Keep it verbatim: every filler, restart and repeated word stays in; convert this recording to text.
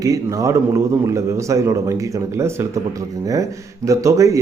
நாடு முழுவதும் உள்ள விவசாயிகளோட வங்கி கணக்கில் செலுத்தப்பட்டிருக்குங்க. இந்த தொகை.